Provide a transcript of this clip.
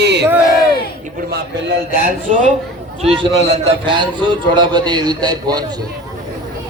ఇప్పుడు మా పిల్లల డాన్సు చూసిన వాళ్ళంతా ఫ్యాన్స్, చూడకపోతే ఇరుగుతాయి ఫోన్స్.